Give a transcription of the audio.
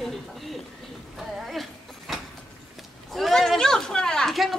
哎呀，虎子，你又出来了！你看个。